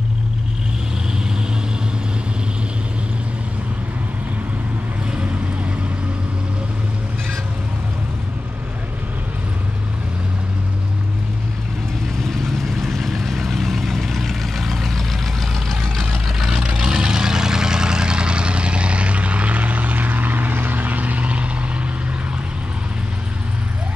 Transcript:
(no speech)